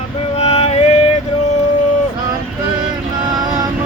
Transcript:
Waheguru. Satnam.